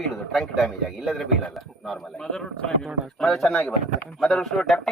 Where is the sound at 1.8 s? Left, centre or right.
Centre.